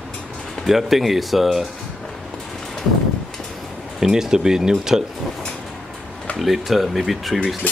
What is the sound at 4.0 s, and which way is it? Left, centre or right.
Speech, centre.